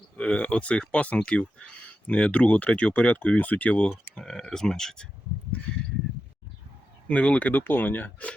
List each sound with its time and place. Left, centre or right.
0.2 s speech: centre
7.1 s speech: centre